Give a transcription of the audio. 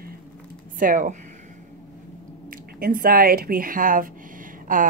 So inside we have